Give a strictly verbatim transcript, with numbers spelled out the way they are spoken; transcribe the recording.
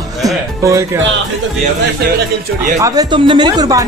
और क्या? अबे तुमने मेरी कुर्बानी।